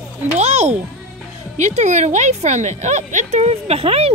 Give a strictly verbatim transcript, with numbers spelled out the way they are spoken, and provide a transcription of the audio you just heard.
Whoa! You threw it away from it. Oh, it threw it behind.